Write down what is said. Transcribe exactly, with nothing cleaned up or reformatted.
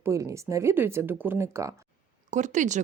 Пильність, навідується до курника. Кортить же.